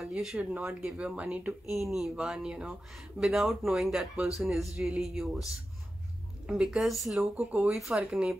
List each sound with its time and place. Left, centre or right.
0.0 s speech: centre
0.4 s speech: right
1.7 s speech: centre
2.1 s speech: centre
6.5 s speech: centre
7.3 s speech: right